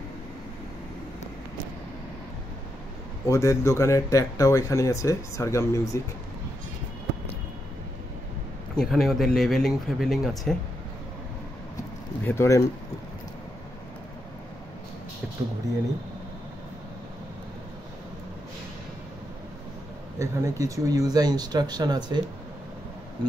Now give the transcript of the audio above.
ওদের দোকানের ট্যাগটাও এখানে আছে, সারগাম মিউজিক। এখানে ওদের লেভেলিং ফেভেলিং আছে। ভেতরে একটু ঘুরিয়ে নিই। এখানে কিছু ইউজার ইনস্ট্রাকশন আছে।